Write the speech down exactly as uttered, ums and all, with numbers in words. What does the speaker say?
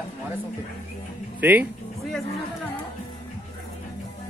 ¿Sí? Sí, es una sola, ¿no?